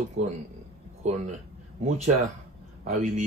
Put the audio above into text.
Con mucha habilidad.